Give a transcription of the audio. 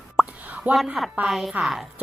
วันถัดไปค่ะ